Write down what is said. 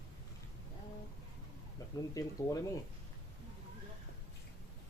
แบบนุ่มเต็มตัวเลยมึง